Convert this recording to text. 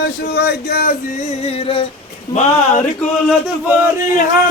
Suaigga zire. Mar kulot fori.